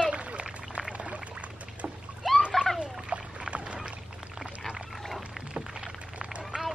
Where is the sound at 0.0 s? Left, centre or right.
Right.